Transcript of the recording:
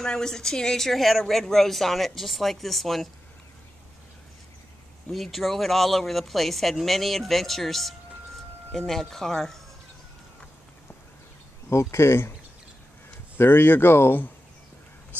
When I was a teenager, had a red rose on it, just like this one. We drove it all over the place, had many adventures in that car. Okay, there you go.